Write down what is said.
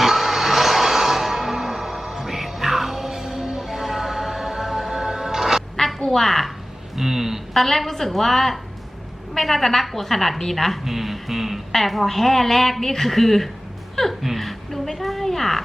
Red House น่ากลัวอะ อืม ตอนแรกรู้สึกว่า ไม่น่าจะน่ากลัวขนาดนี้นะ อืมอืม แต่พอแห่แรกนี่คือ อืม ดูไม่ได้อ่ะ